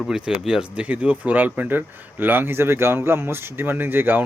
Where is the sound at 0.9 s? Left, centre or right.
Right.